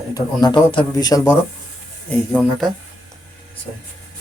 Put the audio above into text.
এটার ওড়নাটাও থাকবে বিশাল বড়। এই যে ওড়নাটা, সরি।